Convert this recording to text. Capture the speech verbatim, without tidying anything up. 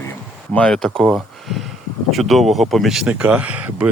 Маю такого чудового помічника.